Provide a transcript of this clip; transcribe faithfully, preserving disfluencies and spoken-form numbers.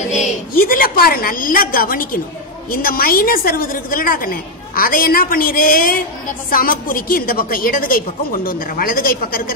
இதுல பாரு, நல்லா கவனிக்கணும். இந்த மைனஸ் அறுபது இருக்குதுல்லடா கண்ணு, அதை என்ன பண்ணிரு, சமக்குறிக்கு இந்த பக்கம் இடது கை பக்கம் கொண்டு வந்துடுற. வலது கை பக்கம் இருக்கிற.